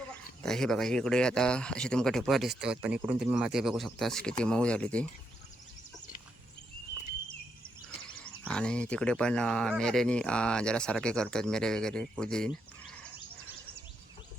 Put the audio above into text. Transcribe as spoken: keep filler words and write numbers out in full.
तर हे बघा, इकडे आता असे तुमका ठेपा दिसतात, पण इकडून तुम्ही माती बघू शकता किती मऊ झाली ती. आणि तिकडे पण मेरेनी जरा सारखे करतात, मेरे वगैरे कुदीन.